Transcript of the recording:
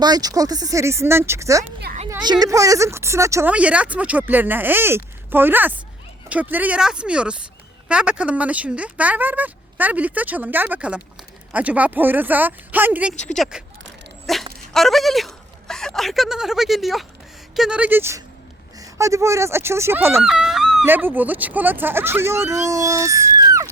Dubai çikolatası serisinden çıktı. Şimdi Poyraz'ın kutusunu açalım ama yere atma çöplerini. Hey Poyraz, çöpleri yere atmıyoruz. Ver bakalım bana şimdi. Ver ver ver. Ver birlikte açalım, gel bakalım. Acaba Poyraz'a hangi renk çıkacak? Araba geliyor. Arkandan araba geliyor. Kenara geç. Hadi Poyraz, açılış yapalım. Labubulu çikolata açıyoruz.